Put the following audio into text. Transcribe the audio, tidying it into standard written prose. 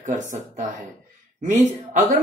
कर सकता है। मीन्स अगर।